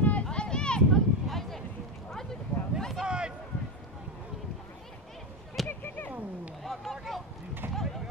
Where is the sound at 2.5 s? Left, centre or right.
Left.